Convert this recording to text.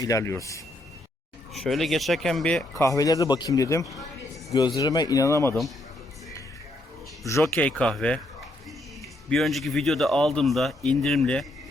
İlerliyoruz. Şöyle geçerken bir kahvelere de bakayım dedim. Gözlerime inanamadım. Jockey kahve. Bir önceki videoda aldığımda indirimli.